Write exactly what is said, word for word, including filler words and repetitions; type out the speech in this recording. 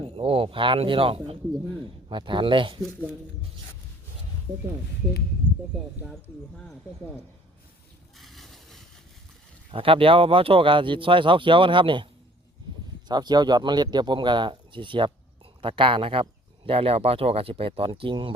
โอ้ผ่านพี่น้อง สามสี่ห้า มาฐานเลย เช็ควัน ทดสอบเช็คทดสอบสามสี่ห้าทดสอบ อ่ะครับเดี๋ยวเบ้าโชคกับสิซอยเสาเขียวกันครับนี่ เสาเขียวหยอดเมล็ดเดี๋ยวผมก็สิเสียบตะกร้านะครับแล้วแล้วเบ้าโชคก็สิไปตอนกิ่ง